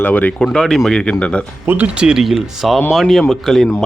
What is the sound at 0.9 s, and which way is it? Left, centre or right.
Speech, left.